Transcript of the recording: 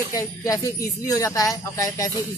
कैसे ईजिली हो जाता है और कैसे।